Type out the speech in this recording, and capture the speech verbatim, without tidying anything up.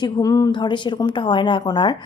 ঘুম ধরে সেরকমটা হয় না এখন আর।